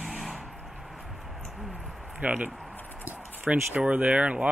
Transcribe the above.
Got a French door there and a lot